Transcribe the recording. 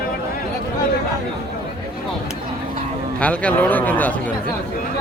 হালকা লোডও কিন্তু আছে গরুটি।